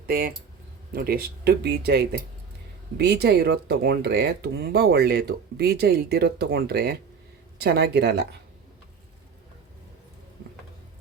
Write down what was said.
ನೋಡಿ ಎಷ್ಟು ಬೀಜ ಇದೆ. ಬೀಜ ಇರೋದು ತೊಗೊಂಡ್ರೆ ತುಂಬ ಒಳ್ಳೆಯದು, ಬೀಜ ಇಲ್ದಿರೋದು ತೊಗೊಂಡ್ರೆ ಚೆನ್ನಾಗಿರಲ್ಲ.